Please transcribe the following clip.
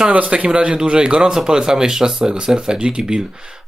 Was w takim razie dłużej. Gorąco polecamy jeszcze raz z całego serca. Dziki Bill.